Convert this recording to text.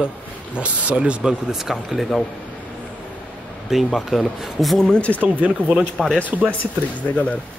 Nossa, olha os bancos desse carro, que legal. Bem bacana. O volante, vocês estão vendo que o volante parece o do S3, né, galera?